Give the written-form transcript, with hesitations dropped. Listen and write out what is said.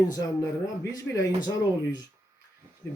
İnsanlarına biz bile insanoğluyuz.